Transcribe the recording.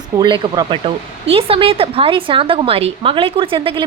സ്കൂളിലേക്ക് പുറപ്പെട്ടു. ഈ സമയത്ത് ഭാര്യ ശാന്തകുമാരി മകളെക്കുറിച്ച് എന്തെങ്കിലും